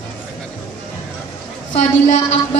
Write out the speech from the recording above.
Fadila Akbar.